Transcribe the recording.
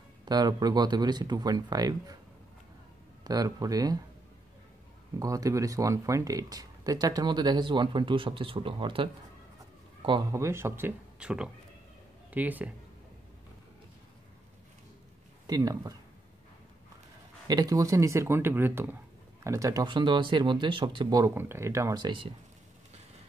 তারপরে গতে বেরোচ্ছে 2.5, তারপরে ঘতে বেরোচ্ছে 1.8। তাই চারটার মধ্যে দেখা যাচ্ছে 1.2 সবচেয়ে ছোটো, অর্থাৎ ক হবে সবচেয়ে ছোট। ঠিক আছে, 3 নম্বর এটা কি বলছে, নিচের কোনটি বৃহত্তম? মানে চারটে অপশন দেওয়া আছে, এর মধ্যে সবচেয়ে বড় কোনটা, এটা আমার চাইছে।